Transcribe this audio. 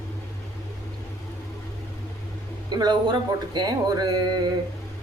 இவ்வளோ ஊற போட்டிருக்கேன். ஒரு